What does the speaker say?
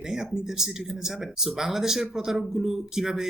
নাই, আপনি that's it, ওখানে যাবেন। সো বাংলাদেশের প্রতারকগুলো কিভাবে